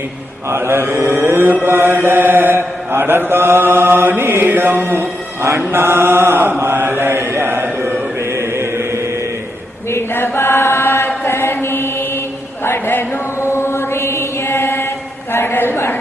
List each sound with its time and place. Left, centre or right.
0.5 s mantra: right
8.2 s chant: right
9.9 s chant: left
11.3 s mantra: left
12.6 s chant: left
15.3 s a sound: left